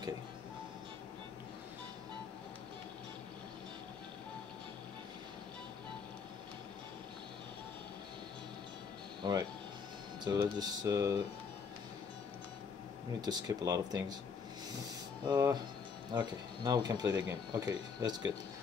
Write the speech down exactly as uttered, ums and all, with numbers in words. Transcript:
Okay. All right. So let's just, uh, we need to skip a lot of things. Uh, okay, now we can play the game. Okay, that's good.